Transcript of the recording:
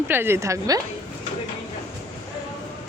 প্রাইজেই থাকবে।